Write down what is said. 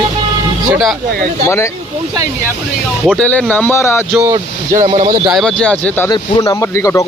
সেটা মানে হোটেলের নাম্বার আর যে মানে আমাদের ড্রাইভার যে আছে তাদের পুরো নাম্বার।